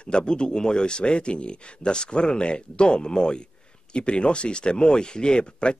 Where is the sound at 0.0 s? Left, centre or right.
Left.